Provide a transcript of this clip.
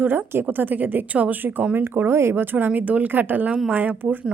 বন্ধুরা, কে কোথা থেকে দেখছো অবশ্যই কমেন্ট করো। এই বছর আমি দোল কাটালাম মায়াপুর।